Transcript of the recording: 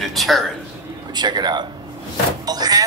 Deter it. But check it out.